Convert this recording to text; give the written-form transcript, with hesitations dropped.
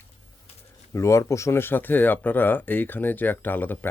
Lower পোর্শনের সাথে আপনারা এইখানে যে একটা আলাদা।